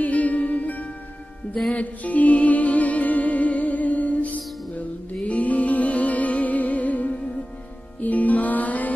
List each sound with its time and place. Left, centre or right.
0.0 s music: left